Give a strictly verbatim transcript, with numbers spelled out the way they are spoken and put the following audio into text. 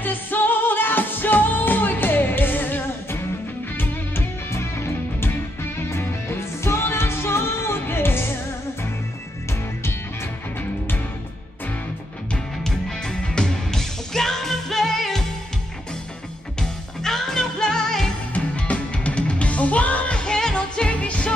It's a sold out show again. It's a sold out show again. I'm gonna play. I'm no play. I wanna hear no T V show.